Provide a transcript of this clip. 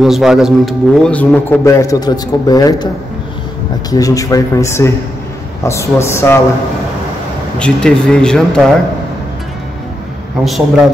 Duas vagas muito boas, uma coberta e outra descoberta. Aqui a gente vai conhecer a sua sala de TV e jantar. É um sobrado.